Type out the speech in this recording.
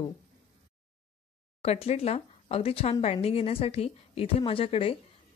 कटलेटला अगदी छान बाइंडिंग येण्यासाठी इथे माझ्याकडे